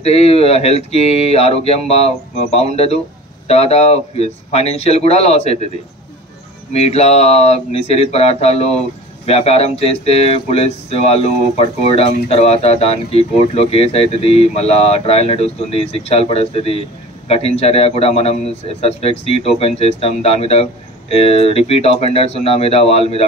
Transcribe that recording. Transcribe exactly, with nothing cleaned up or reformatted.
హెల్త్కి ఆరోగ్యం బా బాగుండదు, తర్వాత ఫైనాన్షియల్ కూడా లాస్ అవుతుంది. మీ ఇట్లా నిషేధిత పదార్థాల్లో వ్యాపారం చేస్తే పోలీస్ వాళ్ళు పట్టుకోవడం, తర్వాత దానికి కోర్టులో కేసు అవుతుంది, మళ్ళా ట్రయల్ నడుస్తుంది, శిక్షలు పడుస్తుంది. కఠిన చర్య కూడా మనం suspect seat open చేస్తాం, దాని మీద రిపీట్ ఆఫెండర్స్ ఉన్న మీద వాళ్ళ మీద.